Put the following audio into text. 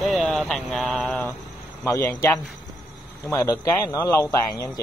Cái thằng màu vàng chanh, nhưng mà được cái nó lâu tàn nha anh chị.